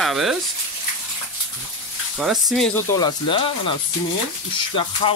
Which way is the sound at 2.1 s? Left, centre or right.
Centre.